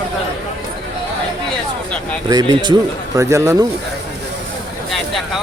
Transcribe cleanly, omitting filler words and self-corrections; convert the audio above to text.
ప్రేమించు ప్రజలను.